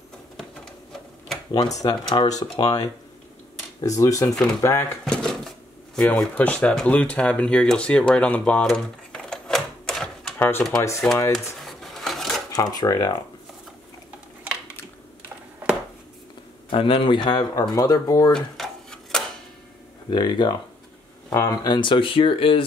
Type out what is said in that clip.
Once that power supply is loosened from the back, again, we push that blue tab in here. You'll see it right on the bottom. Power supply slides, pops right out. And then we have our motherboard. There you go. And so here is